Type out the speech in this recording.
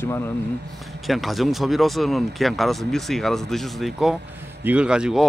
지만은 그냥 가정 소비로서는 그냥 갈아서 믹서기 갈아서 드실 수도 있고, 이걸 가지고.